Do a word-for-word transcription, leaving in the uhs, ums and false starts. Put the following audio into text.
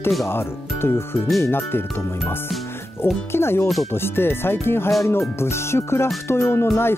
手があるというふうになっていると思います。大きな用途として、最近流行りのブッシュクラフト用のナイ